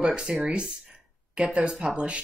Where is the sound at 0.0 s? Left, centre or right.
Centre.